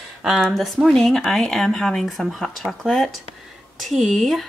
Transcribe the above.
This morning I am having some hot chocolate tea.